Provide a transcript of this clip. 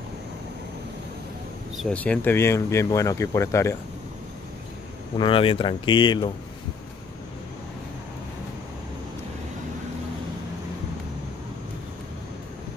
Se siente bien, bien bueno aquí por esta área. Uno anda bien tranquilo.